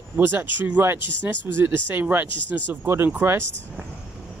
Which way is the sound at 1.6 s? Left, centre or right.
Right.